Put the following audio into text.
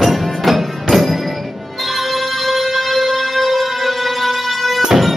(no speech)